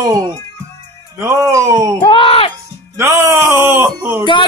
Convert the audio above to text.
No! What? No! God.